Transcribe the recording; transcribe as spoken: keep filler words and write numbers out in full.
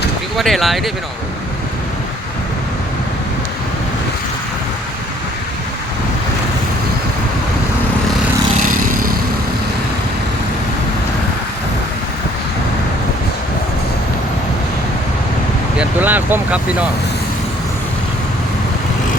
ถือว่าได้หลายเด้พี่น้อง เดือนตุลาคมครับพี่น้อง